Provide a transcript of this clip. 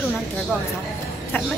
Un'altra cosa, cioè, ma